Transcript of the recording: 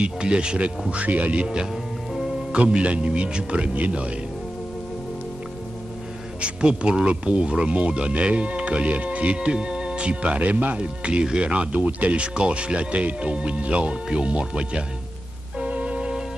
Te laisserait coucher à l'étable, comme la nuit du premier Noël. C'est pas pour le pauvre monde honnête qu'a l'air têteux, qui paraît mal que les gérants d'hôtels se cassent la tête au Windsor puis au Mont-Royal.